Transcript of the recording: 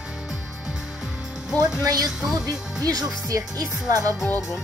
Вот на ютубе вижу всех, и слава богу.